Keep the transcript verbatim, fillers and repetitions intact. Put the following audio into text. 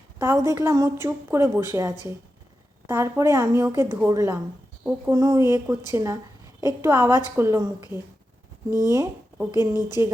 তাও দেখলাম ও চুপ করে বসে আছে। তারপরে আমি ওকে ধরলাম, ও কোনো ইয়ে করছে না, একটু আওয়াজ করলো মুখে, নিয়ে ওকে নিচে।